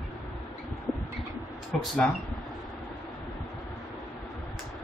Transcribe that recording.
Hooke's law.